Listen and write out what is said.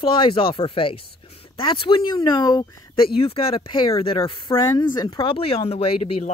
Flies off her face. That's when you know that you've got a pair that are friends and probably on the way to be